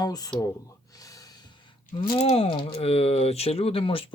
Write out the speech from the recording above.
Соул. Ну, чи люди можуть.